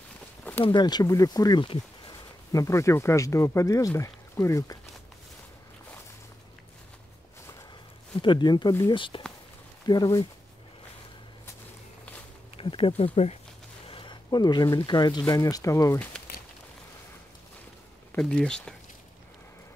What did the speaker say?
Там дальше были курилки. Напротив каждого подъезда курилка. Вот один подъезд, первый от КПП. Вон уже мелькает здание столовой. Подъезд.